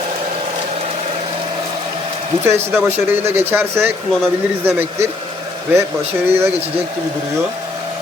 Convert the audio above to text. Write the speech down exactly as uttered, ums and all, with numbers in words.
Bu testi de başarıyla geçerse kullanabiliriz demektir. Ve başarıyla geçecek gibi duruyor.